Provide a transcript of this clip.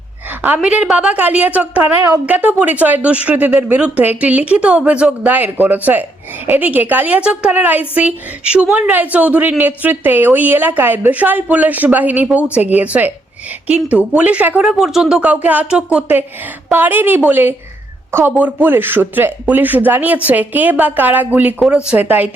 আমিরের বাবা কালিয়াচক থানায় অজ্ঞাত পরিচয় দুষ্কৃতীদের বিরুদ্ধে একটি লিখিত অভিযোগ দায়ের করেছে। এদিকে কালিয়াচক থানার আইসি সুমন রায় চৌধুরীর নেতৃত্বে ওই এলাকায় বিশাল পুলিশ বাহিনী পৌঁছে গিয়েছে, কিন্তু পুলিশ এখনো পর্যন্ত কাউকে আটক করতে পারেনি বলে খবর পুলিশ সূত্রে। পুলিশ জানিয়েছে, কে বা কারা গুলি করেছে তাই।